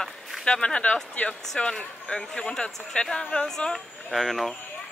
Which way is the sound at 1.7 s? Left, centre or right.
Centre.